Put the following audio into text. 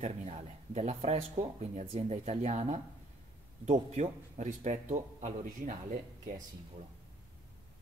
Terminale della Fresco, quindi azienda italiana, doppio rispetto all'originale che è singolo.